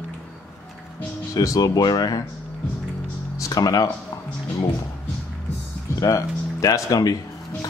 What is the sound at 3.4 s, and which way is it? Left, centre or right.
Speech, left.